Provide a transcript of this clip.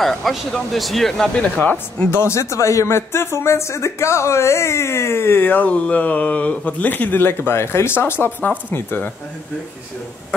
Als je dan dus hier naar binnen gaat, dan zitten wij hier met te veel mensen in de kamer. Hey, hallo. Wat liggen jullie er lekker bij? Gaan jullie samen slapen vanavond of niet? Bukjes, joh.